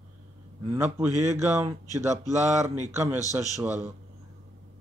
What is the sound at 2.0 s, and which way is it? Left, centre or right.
Speech, right.